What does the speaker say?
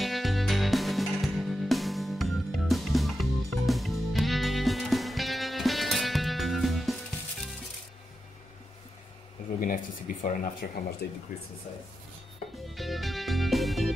It will be nice to see before and after how much they decreased in size.